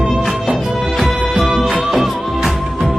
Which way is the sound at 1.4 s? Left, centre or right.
Centre.